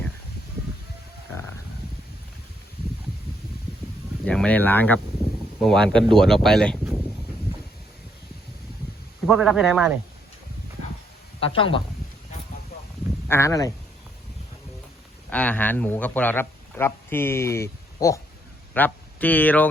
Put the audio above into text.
ยังไม่ได้ล้างครับ เมื่อวานก็ดวดเราไปเลย พี่พจน์ไปรับที่ไหนมาเนี่ย ปากช่องบ่ อาหารอะไร อาหารหมูครับพวกเรารับที่ โอ้ รับที่โรง